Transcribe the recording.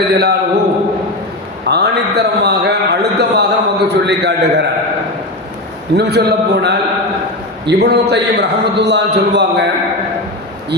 ஜலாலுஹு ஆணித்தரமாக அழுத்தமாக நமக்கு சொல்லி காட்டுகிறார். இன்னும் சொல்ல போனால் இப்னுல் கய்யிம் ரஹ்மத்துல்லாஹ் சொல்வாங்க,